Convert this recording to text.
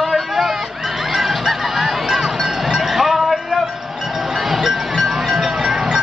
Hayop! Hayop!